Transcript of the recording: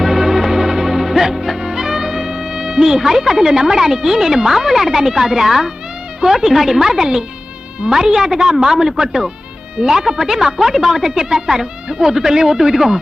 నీ హరికథలు నమ్మడానికి నేను మామూలు ఆడదాన్ని కాదురా, కోటిగాడి మరదల్ని. మర్యాదగా మామూలు కొట్టు, లేకపోతే మా కోటి బావతో చెప్పేస్తాను. వద్దు తల్లి వద్దు, ఇదిగో.